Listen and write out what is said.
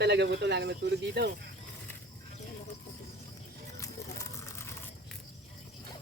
Talaga po, wala na matulog dito.